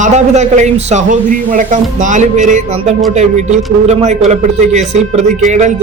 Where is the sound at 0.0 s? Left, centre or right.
Right.